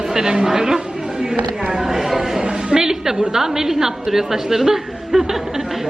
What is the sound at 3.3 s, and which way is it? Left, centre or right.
A woman's voice, centre.